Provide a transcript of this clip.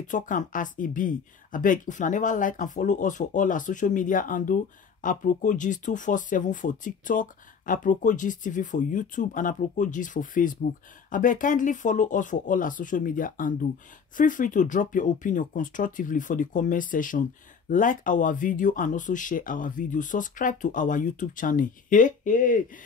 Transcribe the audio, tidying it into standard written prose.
Talk am as e be. Abeg, if una never like and follow us for all our social media handle, Aproko Gist 247 for TikTok, Aproko Gist TV for YouTube, and Aproko Gist for Facebook. Abeg, kindly follow us for all our social media handle. Feel free to drop your opinion constructively for the comment section. Like our video and also share our video. Subscribe to our YouTube channel. Hey, hey.